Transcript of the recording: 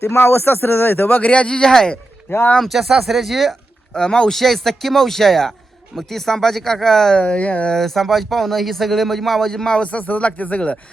ते मावस सासरं जायचं. वगैरे जी आहे ह्या आमच्या सासऱ्याची मावशी आहे, सख्खी मावशी आहे या. मग ती संभाजी काका, संभाजी पाहुणं ही सगळे म्हणजे मावाजी मावस सासरं लागते सगळं.